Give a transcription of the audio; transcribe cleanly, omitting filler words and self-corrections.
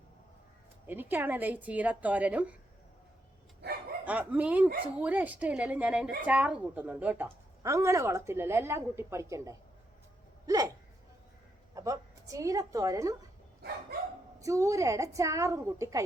എനിക്കാണല്ലേ ഈ ചീരത്തോരനും മീൻ ചൂര ഇഷ്ടമില്ലല്ലോ, ഞാൻ അതിന്റെ ചാറ് കൂട്ടുന്നുണ്ട് കേട്ടോ. അങ്ങനെ കൊള്ളത്തില്ലല്ലോ, എല്ലാം കൂട്ടി പഠിക്കണ്ടേ അല്ലേ? അപ്പം ചീരത്തോരനും ചൂരയുടെ ചാറും കൂട്ടി.